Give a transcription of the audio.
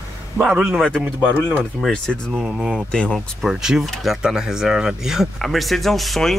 Barulho não vai ter muito barulho, né, mano? Que Mercedes não tem ronco esportivo. Já tá na reserva ali. A Mercedes é um sonho.